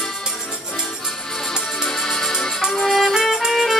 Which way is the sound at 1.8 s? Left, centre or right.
Centre.